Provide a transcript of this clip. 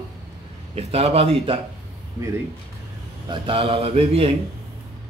Está lavadita, miren, la lavé bien.